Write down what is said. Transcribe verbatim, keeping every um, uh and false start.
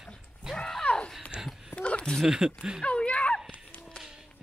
Oh yeah!